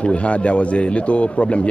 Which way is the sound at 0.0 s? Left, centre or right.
Left.